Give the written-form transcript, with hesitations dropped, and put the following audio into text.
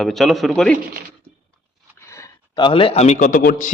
হবে। চলো শুরু করি। তাহলে আমি কত করছি?